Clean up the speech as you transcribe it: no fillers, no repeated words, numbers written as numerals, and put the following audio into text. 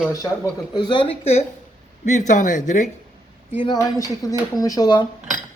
Arkadaşlar bakın, özellikle bir tane direkt yine aynı şekilde yapılmış olan.